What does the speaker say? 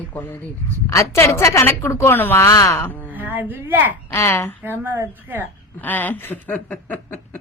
அச்சடிச்சா கணக்கு கொடுக்கணுமா? அது இல்ல. ஆ. நம்ம வச்சுக்கலாம். ஆ.